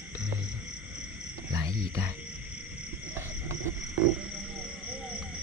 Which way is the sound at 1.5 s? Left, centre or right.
Right.